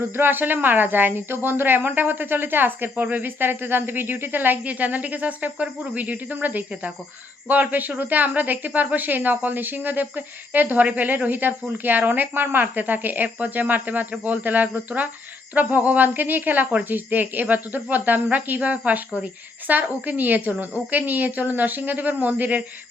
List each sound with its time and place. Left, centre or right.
0.2 s speech: right